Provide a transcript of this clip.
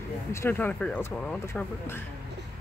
He's still trying to figure out what's going on with the trumpet.